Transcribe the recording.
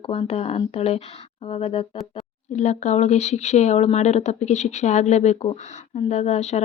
ಅಂತ ಅಂತಾಳೆ. ಆವಾಗ ದತ್ತ, ಇಲ್ಲಕ್ಕ, ಅವಳಿಗೆ ಶಿಕ್ಷೆ, ಅವಳು ಮಾಡಿರೋ ತಪ್ಪಿಗೆ ಶಿಕ್ಷೆ ಆಗಲೇಬೇಕು ಅಂದಾಗ.